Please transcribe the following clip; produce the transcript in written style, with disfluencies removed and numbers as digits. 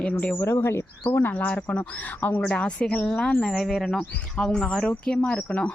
என்னுடைய உறவுகள் எப்போவும் நல்லா இருக்கணும், அவங்களோட ஆசைகள்லாம் நிறைவேறணும், அவங்க ஆரோக்கியமாக இருக்கணும்.